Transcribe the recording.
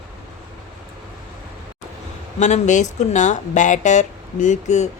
మనం వేసుకున్న batter, milk.